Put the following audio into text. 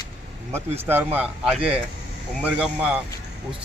મત વિસ્તારમાં આજે ઉમરગામમાં.